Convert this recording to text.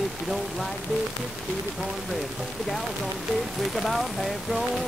If you don't like big, just feed her cornbread. The gal's on big quick about half grown.